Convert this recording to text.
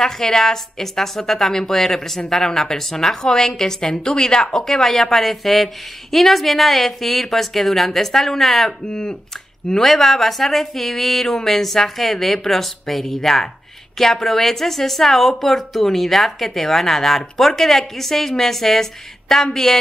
Mensajeras, esta sota también puede representar a una persona joven que esté en tu vida o que vaya a aparecer, y nos viene a decir pues que durante esta luna nueva vas a recibir un mensaje de prosperidad, que aproveches esa oportunidad que te van a dar, porque de aquí 6 meses también.